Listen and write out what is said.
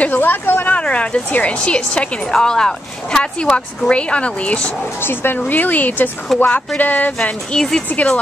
There's a lot going on around us here, and she is checking it all out. Patsy walks great on a leash. She's been really just cooperative and easy to get along.